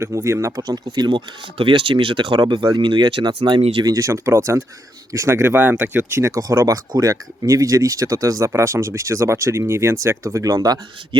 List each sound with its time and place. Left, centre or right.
0.0 s speech: right
0.7 s speech: right
1.6 s speech: right
3.9 s speech: right
6.1 s speech: right